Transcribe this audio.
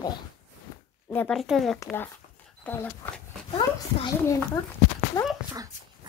De parte de Clara. Vamos a ir, ¿no? Vamos a.